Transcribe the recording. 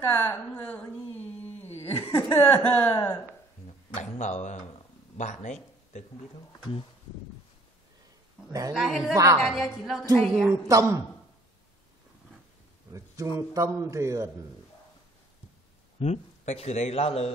Đánh vào bạn ấy, tớ không biết đâu. Đánh vào trung tâm. Trung tâm thì... Pay cứ đây lao lơ.